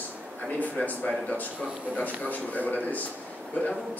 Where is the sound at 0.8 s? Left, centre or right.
Left.